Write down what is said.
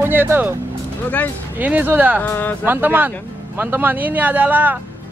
Punya itu. Halo guys. Ini sudah, teman-teman. Teman-teman, ini adalah